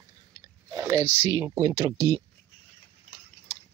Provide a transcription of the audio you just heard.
A ver si encuentro aquí.